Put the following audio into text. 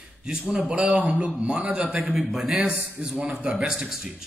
जिसको ना बड़ा हम लोग माना जाता है कि भाई Binance is one of the best exchange।